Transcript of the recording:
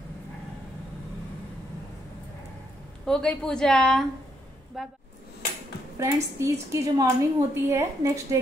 हो गई पूजा। Bye bye. Friends, Teej की जो मॉर्निंग होती है नेक्स्ट डे।